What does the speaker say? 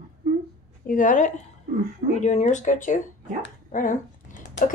You got it? Mm-hmm. Are you doing yours good too? Yeah. Right on.